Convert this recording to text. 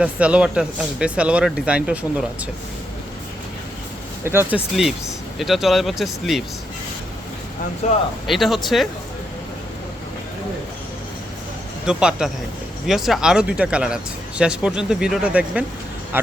সালোয়ারটা আসবে, সালোয়ারের ডিজাইনটাও সুন্দর আছে। এটা হচ্ছে স্লিভস, এটা চলে আসবে হচ্ছে স্লিভস। এটা হচ্ছে দোপাট্টা থাকবে। ভিউয়ার্সরা, আরও দুইটা কালার আছে, শেষ পর্যন্ত ভিডিওটা দেখবেন। আর